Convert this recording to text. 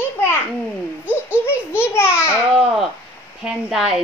Zebra. Zebra. Oh, panda.